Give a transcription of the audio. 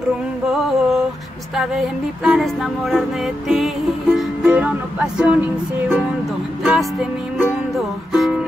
Rumbo. No estaba en mi planes enamorarme de ti, pero no pasó ni un segundo, entraste en mi mundo.